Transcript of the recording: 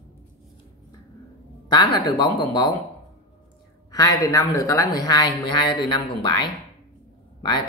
8 ra trừ 4 còn 4. 2 trừ 5 được ta lấy 12, 12 trừ 5 còn 7. 7.